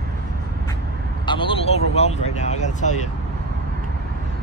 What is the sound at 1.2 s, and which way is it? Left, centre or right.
Speech, centre.